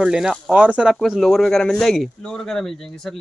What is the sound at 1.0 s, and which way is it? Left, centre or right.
A man's voice, centre.